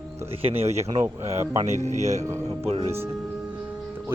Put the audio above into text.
তো এখানে ওই যেখানেও পানির ইয়ে পড়ে রয়েছে। তো।